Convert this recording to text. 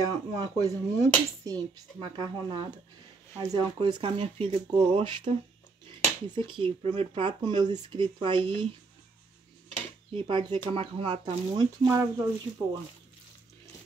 É uma coisa muito simples, macarronada. Mas é uma coisa que a minha filha gosta. Isso aqui, o primeiro prato para meus inscritos aí. E para dizer que a macarronada tá muito maravilhosa de boa.